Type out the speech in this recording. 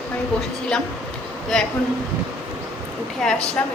আমি বসেছিলাম, তো এখন উঠে আসলাম।